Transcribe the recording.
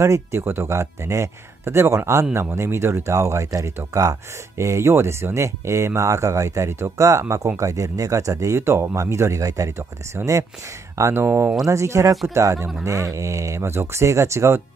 りっていうことがあってね、例えばこのアンナもね、緑と青がいたりとか、ヨウですよね。まあ赤がいたりとか、まあ今回出るね、ガチャで言うと、まあ緑がいたりとかですよね。同じキャラクターでもね、まあ属性が違う。